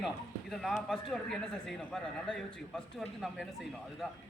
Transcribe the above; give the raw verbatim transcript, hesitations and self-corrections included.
இதை நான் ஃபஸ்ட்டு வரதுக்கு என்ன சார் செய்யணும்? பாரு, நல்லா யோசிச்சுக்க. ஃபஸ்ட்டு வரதுக்கு நம்ம என்ன செய்யணும்? அதுதான்.